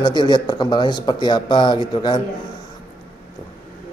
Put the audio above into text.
Nanti lihat perkembangannya seperti apa gitu kan. Iya.